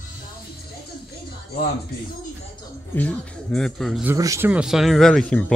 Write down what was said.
Lampi. I, ne, pa završit ćemo sa onim velikim.